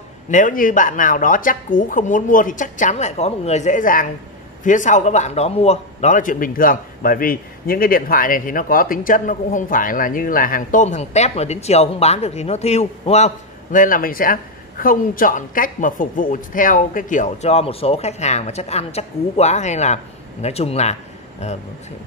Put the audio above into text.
Nếu như bạn nào đó chắc cú không muốn mua thì chắc chắn lại có một người dễ dàng phía sau các bạn đó mua. Đó là chuyện bình thường, bởi vì những cái điện thoại này thì nó có tính chất, nó cũng không phải là như là hàng tôm hàng tép mà đến chiều không bán được thì nó thiêu, đúng không? Nên là mình sẽ không chọn cách mà phục vụ theo cái kiểu cho một số khách hàng mà chắc ăn chắc cú quá, hay là nói chung là.